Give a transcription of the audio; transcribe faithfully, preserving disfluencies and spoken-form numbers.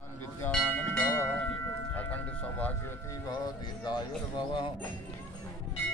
विद्यावान भव, अखंड सौभाग्यवती भव, दीर्घायुर्भव।